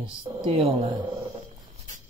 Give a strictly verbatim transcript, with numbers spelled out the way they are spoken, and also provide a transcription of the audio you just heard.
Still.